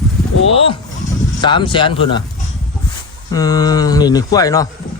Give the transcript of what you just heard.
โอ้ 300,000 พุ่นน่ะ นี่ควายเนาะ